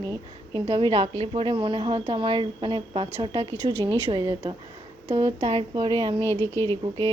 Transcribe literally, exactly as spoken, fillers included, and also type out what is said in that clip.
কিন্তু আমি রাখলে পরে মনে হতো আমার মানে পাঁচ ছটা কিছু জিনিস হয়ে যেত। তো তারপরে আমি এদিকে রিকুকে।